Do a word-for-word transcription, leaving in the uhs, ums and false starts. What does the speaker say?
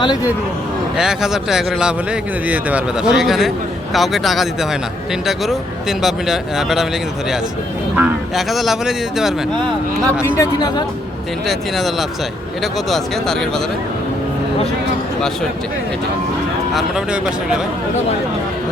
তাহলে দিয়ে দিব। এক হাজার টাকা করে লাভ হলে কিন্তু দিয়ে দিতে পারবে দর্শক। এখানে কাউকে টাকা দিতে হয় না। তিনটা গরু তিন বাপ মিলে আহ, বেটা মিলে কিন্তু ধরে আছে। এক হাজার লাভ হলে দিয়ে দিতে পারবেন। না, তিনটে তিন হাজার। তিনটে তিন হাজার লাভ চাই। এটা কত আজকে টার্গেট বাজারে? বাষট্টি। এটি আর মোটামুটি ওই পাশে ভাই।